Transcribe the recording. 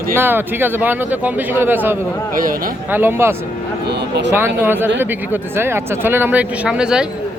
না ঠিক আছে, 52-তে কম বেশি করে বেচা হবে গরু। হয়ে যাবে না? হ্যাঁ, লম্বা আছে। 52,000 হলে বিক্রি করতে চাই। আচ্ছা চলেন আমরা একটু সামনে যাই।